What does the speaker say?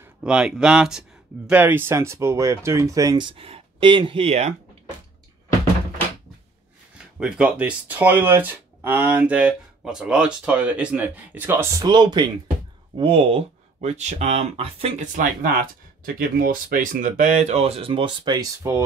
like that. Very sensible way of doing things. In here, we've got this toilet, and well, it's a large toilet, isn't it? It's got a sloping wall, which I think it's like that to give more space in the bed, or is it more space for